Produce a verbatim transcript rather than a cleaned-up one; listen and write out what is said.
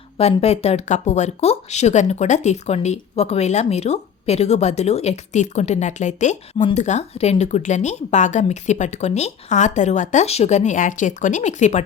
One by third cup వరకు షుగర్ను కూడా తీసుకోండి. ఒకవేళ మీరు పెరుగు బదులు ఎగ్స్ తీసుకుంటున్నట్లయితే ముందుగా రెండు గుడ్లని బాగా మిక్సీ పట్టుకొని ఆ తరువాత షుగర్ని యాడ్ చేసుకొని మిక్సీ పట్టు.